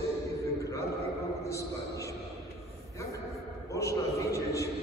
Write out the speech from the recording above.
I wykradli go, gdy spaliśmy. Jak można widzieć